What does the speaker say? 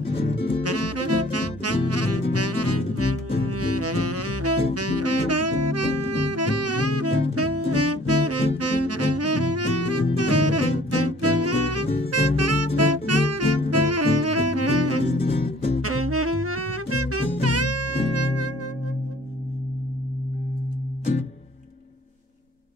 (no speech)